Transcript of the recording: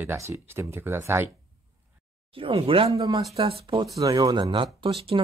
出ししてみてください。もちろんグランドマスタースポーツのようなナット式の